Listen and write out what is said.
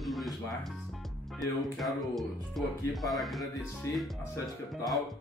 Luiz Marques. Estou aqui para agradecer a Sete Capital.